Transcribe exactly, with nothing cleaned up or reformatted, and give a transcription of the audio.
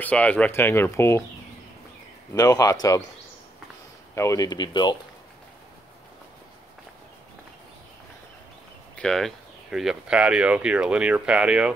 Size rectangular pool. No hot tub. That would need to be built. Okay, here you have a patio here, a linear patio.